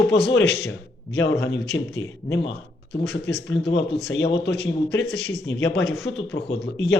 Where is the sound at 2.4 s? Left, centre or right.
Left.